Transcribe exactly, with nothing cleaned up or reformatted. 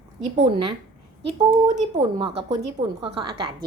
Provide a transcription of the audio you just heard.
ญี่ปุ่นนะ ญี่ปุ่น ญี่ปุ่นเหมาะกับคนญี่ปุ่นเพราะเขาอากาศเย็น